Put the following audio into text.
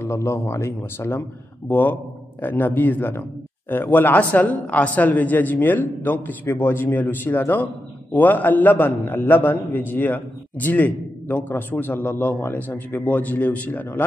Sallallahu alayhi wa sallam bwar nabiz ladan. Wal asal, asal vedir dimiel, donk li ti pe bwar dimiel osi ladan. Wa al-laban, al-laban vedir dile. Donk Rasoul sallallahu alayhi wa sallam ti pe bwar dile osi ladan. La